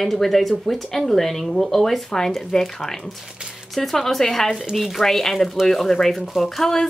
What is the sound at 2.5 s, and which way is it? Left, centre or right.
Speech, centre.